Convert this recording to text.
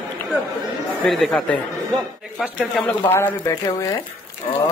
फिर दिखाते हैं। ब्रेकफास्ट करके हम लोग बाहर अभी बैठे हुए हैं। और।